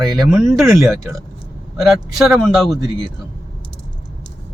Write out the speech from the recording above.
അറിയില്ല, മിണ്ടണില്ല. അവറ്റകൾ ഒരക്ഷരം ഉണ്ടാകുത്തിരിക്കുകയായിരുന്നു.